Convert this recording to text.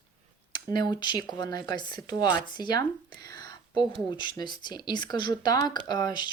Неочікувана якась ситуація по гучності. І скажу так,